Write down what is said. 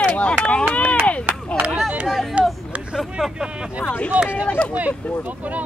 Come on, Liz. Oh, you Don't go down.